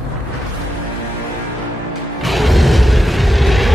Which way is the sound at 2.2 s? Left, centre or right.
Centre.